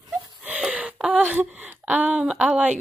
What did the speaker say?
I like